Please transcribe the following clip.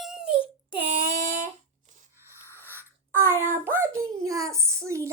Birlikte araba dünyasıyla.